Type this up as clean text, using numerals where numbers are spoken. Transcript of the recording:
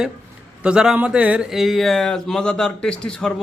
তো যারা আমাদের এই মজাদার টেস্টি শরবত।